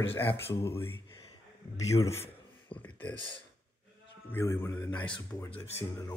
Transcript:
It is absolutely beautiful. Look at this. It's really one of the nicer boards I've seen in a